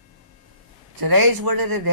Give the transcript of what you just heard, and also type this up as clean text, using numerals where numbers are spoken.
Today's word of the day.